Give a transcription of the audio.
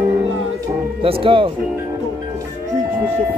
Let's go.